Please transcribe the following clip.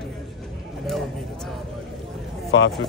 And that would be the top I could. 550.